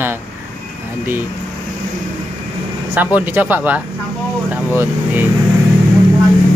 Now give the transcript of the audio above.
Andi. Sampun dicoba, Pak? Sampun. Sampun, nggih.